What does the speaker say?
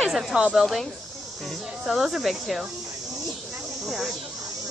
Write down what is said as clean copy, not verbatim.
Guys have tall buildings. So those are big too. Yeah.